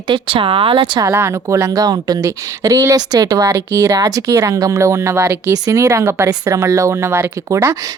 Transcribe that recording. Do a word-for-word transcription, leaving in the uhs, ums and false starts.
అయితే చాలా చాలా అనుకూలంగా ఉంటుంది. రియల్ ఎస్టేట్ వారికి, రాజకీయ రంగంలో ఉన్న వారికి, సినీ రంగ పరిశ్రమల్లో ఉన్న వారికి కూడా.